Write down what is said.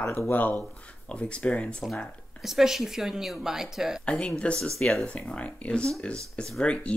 Out of the well of experience on that. Especially if you're a new writer. I think this is the other thing, right? Is it's very